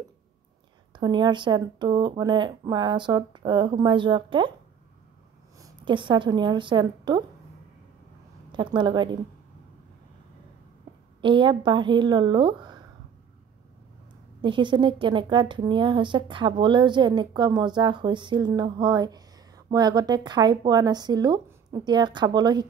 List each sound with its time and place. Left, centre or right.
0.9 s a woman's voice: centre
5.6 s a woman's voice: centre
8.5 s a woman's voice: centre
11.1 s a woman's voice: centre
14.4 s a woman's voice: centre